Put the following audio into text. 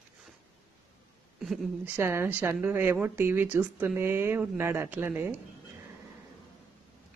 షన్ను ఏమో టీవీ చూస్తూనే ఉన్నాడు అట్లనే.